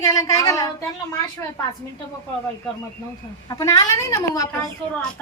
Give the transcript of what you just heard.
गेला आणि काय गेला? अहो, त्यांना माशिवाय 5 मिनिटं बकळबाई करमत नव्हतं. आपण आला नाही ना मग वापस. काय करू आता?